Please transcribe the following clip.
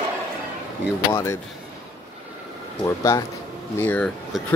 You wanted. We're back near the